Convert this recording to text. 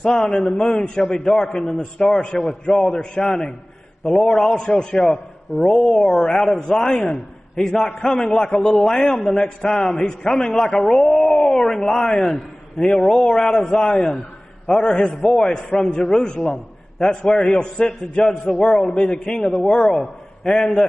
Sun and the moon shall be darkened, and the stars shall withdraw their shining. The Lord also shall roar out of Zion. He's not coming like a little lamb the next time. He's coming like a roaring lion, and he'll roar out of Zion, utter his voice from Jerusalem. That's where he'll sit to judge the world, to be the king of the world. And the